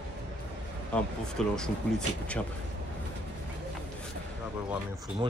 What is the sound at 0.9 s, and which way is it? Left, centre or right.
A man's voice, centre.